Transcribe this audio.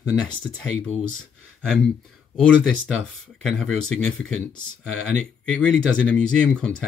The Nesta tables, all of this stuff can have real significance, and it really does in a museum context.